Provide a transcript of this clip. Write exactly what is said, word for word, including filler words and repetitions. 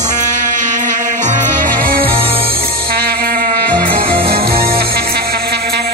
(no speech)